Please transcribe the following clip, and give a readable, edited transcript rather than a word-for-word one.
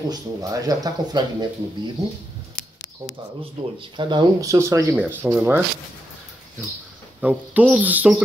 Postou lá, já está com fragmento no bico. Os dois, cada um com seus fragmentos. Estão vendo lá? Então todos estão.